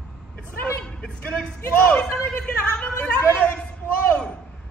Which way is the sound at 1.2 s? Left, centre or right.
Left.